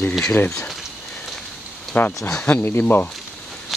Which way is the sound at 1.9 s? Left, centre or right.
Left.